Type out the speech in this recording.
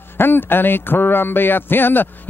And Annie Crombie at the end.